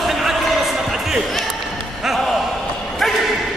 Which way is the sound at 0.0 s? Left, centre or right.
Centre.